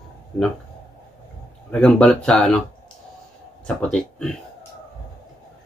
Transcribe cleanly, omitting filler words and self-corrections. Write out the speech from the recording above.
No? Talagang balot sa ano, sa puti.